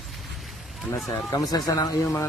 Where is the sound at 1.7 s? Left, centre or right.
Left.